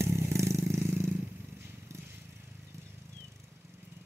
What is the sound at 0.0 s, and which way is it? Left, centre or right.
Vehicle, right.